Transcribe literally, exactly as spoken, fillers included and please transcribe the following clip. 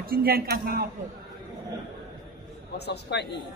今天刚刚要做。我 subscribe 你。